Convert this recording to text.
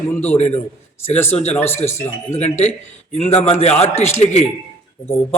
ముందు నేను శిరస్సు ఉంచి నమస్కరిస్తున్నాను. ఎందుకంటే ఇంతమంది ఆర్టిస్టులకి ఒక